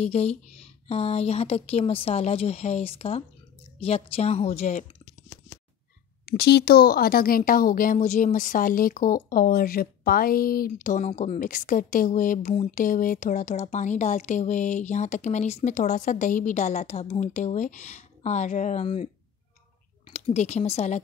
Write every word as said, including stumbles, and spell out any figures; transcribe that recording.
गई, यहाँ तक कि मसाला जो है इसका यकजा हो जाए। जी तो आधा घंटा हो गया मुझे मसाले को और पाए दोनों को मिक्स करते हुए, भूनते हुए, थोड़ा थोड़ा पानी डालते हुए, यहाँ तक कि मैंने इसमें थोड़ा सा दही भी डाला था भूनते हुए। और देखें मसाला।